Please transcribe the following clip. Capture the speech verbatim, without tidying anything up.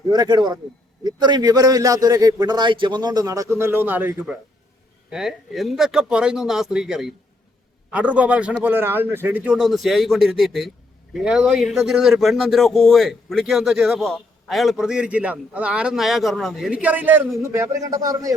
വിവരക്കേട് പറഞ്ഞു. ഇത്രയും വിവരമില്ലാത്തവരൊക്കെ ഈ പിണറായി ചുമന്നുകൊണ്ട് നടക്കുന്നല്ലോ എന്ന് ആലോചിക്കുമ്പോഴാണ് ഏഹ് എന്തൊക്കെ പറയുന്നു എന്ന് ആ സ്ത്രീക്ക് അറിയില്ല. അടൂർ ഗോപാലകൃഷ്ണനെ പോലെ ഒരാളിനെ ക്ഷണിച്ചുകൊണ്ടൊന്ന് സ്റ്റേജിൽ കൊണ്ടിരുത്തിയിട്ട് ഏതോ ഇരുട്ടത്തിരുന്ന ഒരു പെണ്ണെന്തിനോ കൂവേ വിളിക്കുകയോ എന്തോ ചെയ്തപ്പോൾ അയാൾ പ്രതികരിച്ചില്ല. അത് ആരെന്ന് അയാൾക്ക് അറിയണമെന്ന് എനിക്കറിയില്ലായിരുന്നു. ഇന്ന് പേപ്പറിൽ കണ്ടപ്പോൾ അറിയണ.